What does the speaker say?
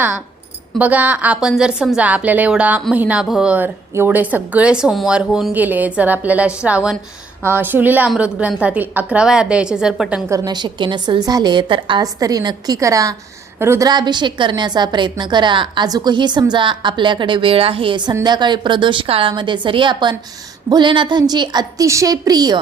बघा, आपण जर समजा आपल्याला एवढा महिनाभर एवढे सगळे सोमवार होऊन गेले, जर आपल्याला श्रावण शिवलीला अमृत ग्रंथातील 11व्या अध्यायाचे जर पठण करणं शक्य नसेल झाले तर आज तरी नक्की करा, रुद्राभिषेक करण्याचा प्रयत्न करा. अजूनही समजा आपल्याकडे वेळ आहे, संध्याकाळी प्रदोष काळामध्ये जरी आपण भोलेनाथांची अतिशय प्रिय.